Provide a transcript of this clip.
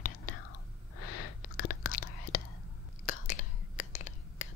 And now, I'm gonna color it in. Color, color, color.